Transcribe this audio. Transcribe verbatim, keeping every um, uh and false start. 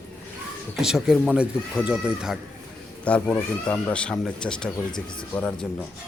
তো কৃষকের মনে দুঃখ যতই থাক, তারপরও কিন্তু আমরা সামনের চেষ্টা করি যে কিছু করার জন্য।